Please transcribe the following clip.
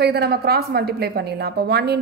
இதை நம்ம cross multiply பண்ணிடலாம். அப்போ 1.